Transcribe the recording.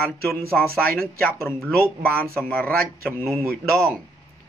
ជនសង្ស័យនឹងចាប់រំលោភបានសម្រេចចំនួន1ដង។